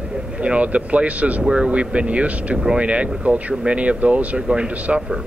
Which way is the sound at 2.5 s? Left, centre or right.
Right.